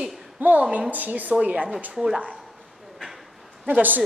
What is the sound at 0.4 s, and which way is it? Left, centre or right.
Speech, right.